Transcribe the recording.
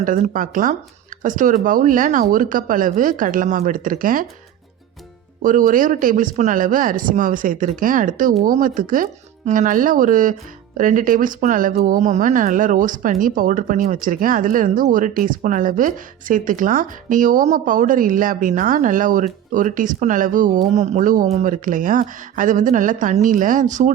பண்ணுறதுன்னு பார்க்கலாம். ஃபஸ்ட்டு ஒரு பவுலில் நான் 1 கப் அளவு கடலை மாவு எடுத்திருக்கேன். ஒரே ஒரு டேபிள் ஸ்பூன் அளவு அரிசி மாவு சேர்த்துருக்கேன். அடுத்து ஓமத்துக்கு நல்லா ஒரு 2 டேபிள் ஸ்பூன் அளவு ஓமமை நான் நல்லா ரோஸ்ட் பண்ணி பவுடர் பண்ணி வச்சுருக்கேன். அதிலிருந்து 1 டீஸ்பூன் அளவு சேர்த்துக்கலாம். நீங்கள் ஓம பவுடர் இல்லை அப்படின்னா நல்லா ஒரு டீஸ்பூன் அளவு ஓமம், முழு ஓமம் இருக்கு இல்லையா, அது வந்து நல்லா தண்ணியில் சூடு.